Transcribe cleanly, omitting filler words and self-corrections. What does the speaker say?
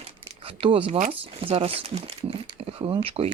Хто з вас, зараз, хвилиночку.